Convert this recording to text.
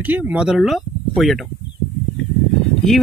మొదలలో పోయటం. ఈ.